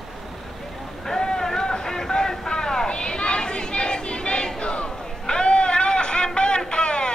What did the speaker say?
Menos invento! E máis investimento! Menos invento!